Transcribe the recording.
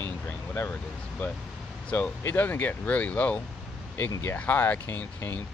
Drain, whatever it is. But so it doesn't get really low. It can get high. I came.